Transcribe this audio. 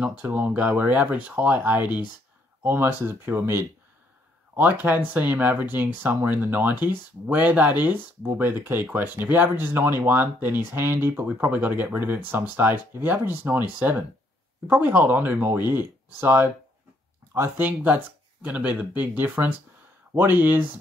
not too long ago where he averaged high 80s, almost as a pure mid. I can see him averaging somewhere in the 90s. Where that is will be the key question. If he averages 91, then he's handy, but we've probably got to get rid of him at some stage. If he averages 97, you probably hold on to him all year. So I think that's going to be the big difference. What he is